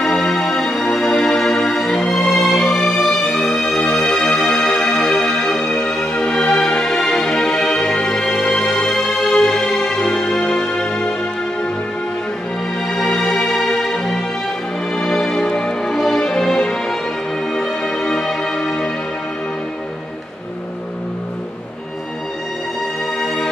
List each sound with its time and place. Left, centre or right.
0.0 s music: centre
12.8 s music: centre
23.1 s music: centre